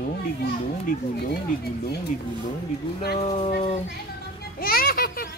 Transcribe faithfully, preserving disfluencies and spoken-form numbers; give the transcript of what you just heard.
Digulung, digulung, digulung, digulung, digulung.